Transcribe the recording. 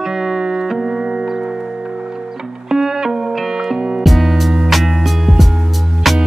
(no speech)